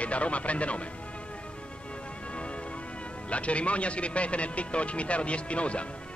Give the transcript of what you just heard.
Da Roma prende nome. La cerimonia si ripete nel piccolo cimitero di Espinosa.